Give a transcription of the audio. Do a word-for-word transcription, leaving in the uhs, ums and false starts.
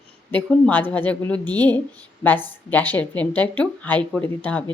দেখুন মাছ ভাজাগুলো দিয়ে ব্যাস গ্যাসের ফ্লেমটা একটু হাই করে দিতে হবে।